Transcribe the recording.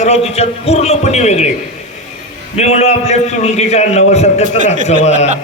तिच्यात पूर्णपणे वेगळे. मी म्हणलो आपल्या चुळुंगीच्या नावासारखं तर राहत जावा.